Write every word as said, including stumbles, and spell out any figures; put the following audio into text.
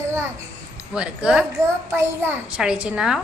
वर्ग? वर्ग पहिला. शाळेचे नाव?